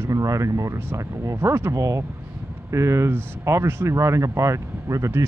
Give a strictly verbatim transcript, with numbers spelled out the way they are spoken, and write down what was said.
When riding a motorcycle? Well, first of all, is obviously riding a bike with a decent